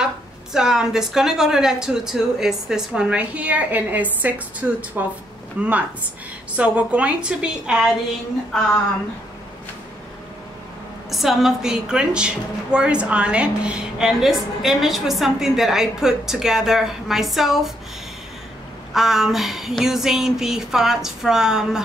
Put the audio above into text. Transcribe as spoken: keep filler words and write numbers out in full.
Um, that's gonna go to that tutu is this one right here, and it's six to twelve months. So we're going to be adding um, some of the Grinch words on it, and this image was something that I put together myself um, using the fonts from